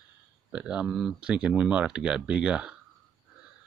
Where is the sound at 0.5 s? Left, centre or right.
Centre.